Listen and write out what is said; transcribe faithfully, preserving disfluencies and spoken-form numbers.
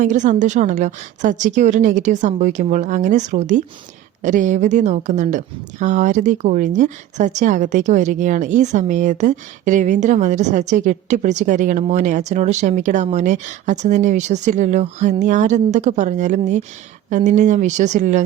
ഭയങ്കര സന്തോഷമാണല്ലോ സച്ചിക്ക് ഒരു നെഗറ്റീവ് സംഭവിക്കുമ്പോൾ. അങ്ങനെ ശ്രുതി രേവതി നോക്കുന്നുണ്ട്. ആരതി കൊഴിഞ്ഞ് സച്ചി അകത്തേക്ക് വരികയാണ്. ഈ സമയത്ത് രവീന്ദ്രൻ വന്നിട്ട് സച്ചിയെ കെട്ടിപ്പിടിച്ച് കരയണം. മോനെ, അച്ഛനോട് ക്ഷമിക്കടാ മോനെ, അച്ഛൻ നിന്നെ വിശ്വസിച്ചില്ലല്ലോ, നീ ആരെന്തൊക്കെ പറഞ്ഞാലും നീ നിന്നെ ഞാൻ വിശ്വസിച്ചില്ലല്ലോ.